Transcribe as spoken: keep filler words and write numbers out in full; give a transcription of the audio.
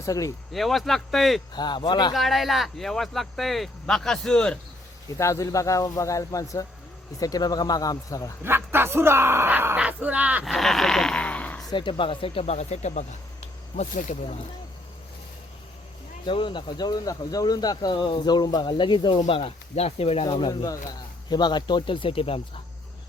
सगळी. येवच लागतंय. हा, बोला. काढायला. येवच लागतंय. बकासूर. इथं अजून बघा, बघायला माणसं. सेटअप बघा मागा आमचा सगळा. रक्तासुरा. सेटअप बघा, सेटअप बघा, सेटअप बघा, मस्त सेटअप आहे बघा. जवळून दाखव, जवळून दाखव, जवळून दाखव. जवळून बघा, लगेच जवळून बघा, जास्त वेळ लागणार नाही. हे बघा, टोटल सेटअप आहे आमचा.